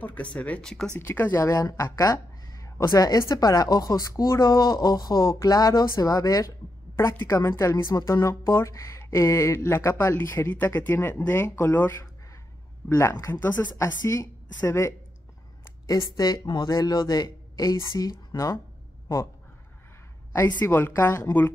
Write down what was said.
Porque se ve, chicos y chicas, ya vean acá. O sea, este para ojo oscuro, ojo claro, se va a ver prácticamente al mismo tono por la capa ligerita que tiene de color blanca. Entonces así se ve este modelo de AC, ¿no? O AC Volcano.